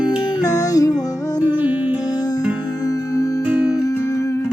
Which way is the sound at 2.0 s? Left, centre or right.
Left.